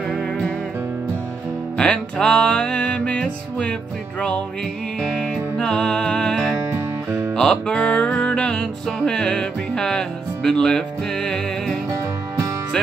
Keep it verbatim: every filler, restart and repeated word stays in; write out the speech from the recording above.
And time is swiftly drawing nigh. A burden so heavy has been lifted.